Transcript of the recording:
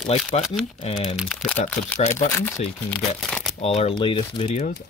like button and hit that subscribe button so you can get all our latest videos.